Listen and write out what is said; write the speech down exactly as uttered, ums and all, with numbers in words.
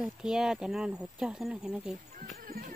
Thì cho nó hỗ trợ thế này thì nó gì.